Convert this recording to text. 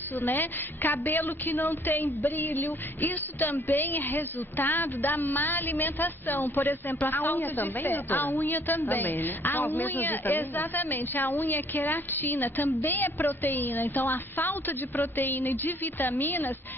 Né? Cabelo que não tem brilho, isso também é resultado da má alimentação. Por exemplo, a falta unha também, de doutora? A unha também. Né? A unha, exatamente, a unha é queratina, também é proteína. Então, a falta de proteína e de vitaminas